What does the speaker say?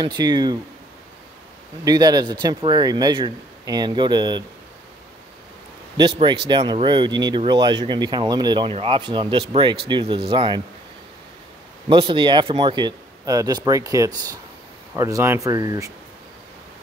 To do that as a temporary measure and go to disc brakes down the road, you need to realize you're going to be kind of limited on your options on disc brakes due to the design. Most of the aftermarket disc brake kits are designed for your